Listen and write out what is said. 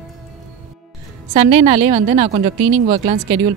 சண்டேனாலே வந்து நான் கொஞ்சம் க்ளீனிங் ஒர்க்லாம் ஸ்கெடியூல்.